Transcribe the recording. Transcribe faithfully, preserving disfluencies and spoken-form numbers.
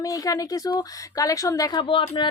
আমি এখানে কিছু কালেকশন দেখাবো, আপনারা।